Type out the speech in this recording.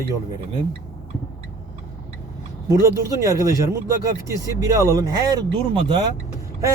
Yol verelim. Burada durdun ya arkadaşlar, mutlaka vitesi 1'e alalım. Her durmada.